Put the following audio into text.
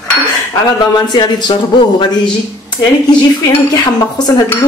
على ضمانتي غادي تجربوه وغادي يجي يعني كيجي فعلا كيحمق، خصوصا هذا اللون.